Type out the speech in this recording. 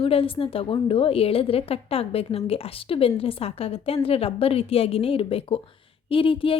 ನೂಡಲ್ಸ್ನ ತಗೊಂಡು ಎಳೆದ್ರೆ ಕಟ್ಟಾಗಬೇಕು ನಮಗೆ, ಅಷ್ಟು ಬೆಂದರೆ ಸಾಕಾಗುತ್ತೆ. ಅಂದರೆ ರಬ್ಬರ್ ರೀತಿಯಾಗಿಯೇ ಇರಬೇಕು. ಈ ರೀತಿಯಾಗಿ.